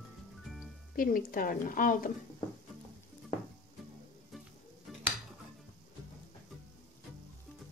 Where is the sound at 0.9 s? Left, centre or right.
Left.